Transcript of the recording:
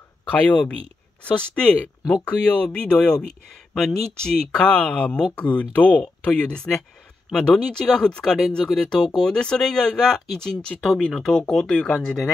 火曜日、そして木曜日、土曜日、日、火、木、土というですね、土日が2日連続で投稿で、それ以外が1日飛びの投稿という感じでね。